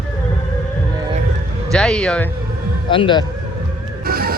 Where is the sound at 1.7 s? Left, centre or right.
Centre.